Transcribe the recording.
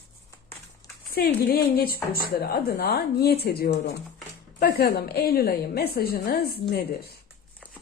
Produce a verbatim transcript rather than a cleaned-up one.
Sevgili yengeç burçları adına niyet ediyorum. Bakalım Eylül ayı mesajınız nedir?